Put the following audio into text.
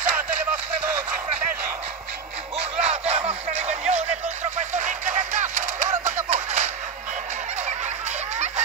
Alzate le vostre voci, fratelli! Urlate la vostra ribellione contro questo diktat! Ora tocca a voi!